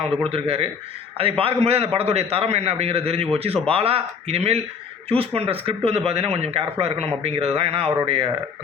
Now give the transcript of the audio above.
வந்து கொடுத்துருக்காரு. அதை பார்க்கும்போது அந்த படத்துடைய தரம் என்ன அப்படிங்கிறது தெரிஞ்சு போச்சு. ஸோ பாலா இனிமேல் சூஸ் பண்ணுற ஸ்கிரிப்ட் வந்து பார்த்தீங்கன்னா கொஞ்சம் கேர்ஃபுல்லாக இருக்கணும் அப்படிங்கிறது தான். ஏன்னா அவருடைய